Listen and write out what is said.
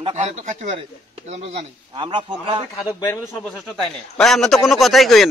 হ্যাঁ, তো খাইতে পারে, এটা আমরা জানি। আমরা আমাদের খাদক বাইরের মধ্যে সর্বশ্রেষ্ঠ তাই না? ভাই, আমরা তো কোনো কথাই কইেন।